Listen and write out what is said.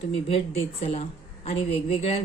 तुम्ही भेट देत चला आणि वेगवेगळ्या.